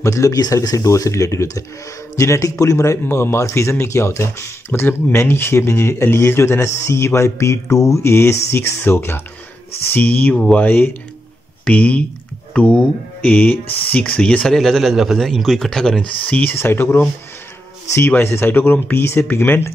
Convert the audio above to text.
मतलब ये सारे के सारे डोज से रिलेटेड होता है। जेनेटिक पॉलीमॉर्फिज्म में क्या होता है, मतलब many shape allele जो होता है ना, CYP2A6 हो गया, CYP2A6, ये सारे अलग अलग लफ्ज़ हैं, इनको इकट्ठा करें। C से साइटोक्रोम, CY से साइटोक्रोम, P से पिगमेंट।